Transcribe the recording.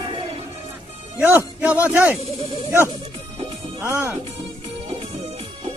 यो क्या बात है यो। हाँ।